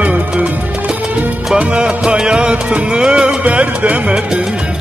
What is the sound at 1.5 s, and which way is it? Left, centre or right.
Music, right.